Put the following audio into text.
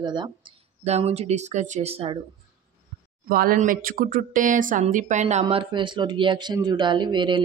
కదా, దాని గురించి డిస్కస్ చేస్తాడు. వాళ్ళని మెచ్చుకుంటుంటే సందీప్ అండ్ అమర్ ఫేస్లో రియాక్షన్ చూడాలి, వేరే.